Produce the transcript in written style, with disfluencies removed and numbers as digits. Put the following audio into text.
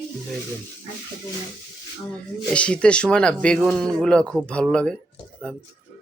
বেগুন। এই শীতের সময় না বেগুনগুলো খুব ভালো লাগে।